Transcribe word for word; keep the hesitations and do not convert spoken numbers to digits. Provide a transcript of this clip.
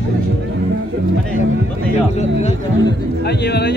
Bao nhiêu?